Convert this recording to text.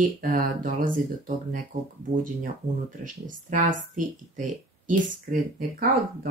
Dolazi do tog nekog buđenja unutrašnje strasti i te iskrene, kao da